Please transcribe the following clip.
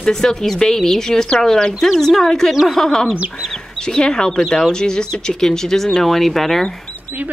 The Silkie's baby. She was probably like, this is not a good mom. She can't help it though. She's just a chicken. She doesn't know any better.